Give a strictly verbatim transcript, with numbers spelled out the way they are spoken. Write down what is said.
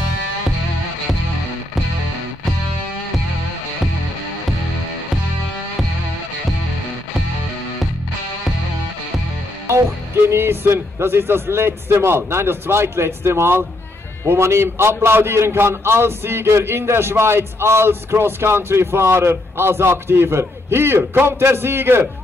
Auch genießen, das ist das letzte Mal, nein, das zweitletzte Mal, wo man ihm applaudieren kann als Sieger in der Schweiz, als Cross-Country-Fahrer, als Aktiver. Hier kommt der Sieger.